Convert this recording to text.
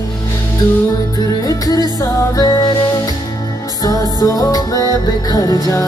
तू इत्र इत्र सा मेरे सांसों में बिखर जा।